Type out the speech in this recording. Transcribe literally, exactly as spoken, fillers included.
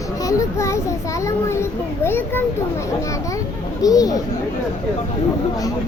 Hello guys, assalamu alaikum. Welcome to my another video.